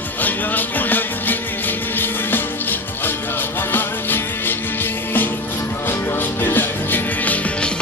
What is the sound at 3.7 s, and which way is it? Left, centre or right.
Music, left.